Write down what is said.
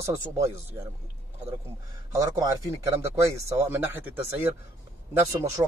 أصلا السوق بايظ يعني، حضراتكم عارفين الكلام ده كويس، سواء من ناحية التسعير نفس المشروع.